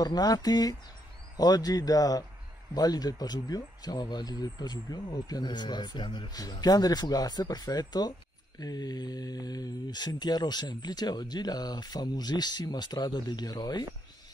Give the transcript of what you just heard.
Tornati oggi da Valli del Pasubio, siamo a Valli del Pasubio o Pian delle Fugazze? Pian delle Fugazze. Pian delle Fugazze, perfetto. Sentiero semplice oggi, la famosissima strada degli eroi.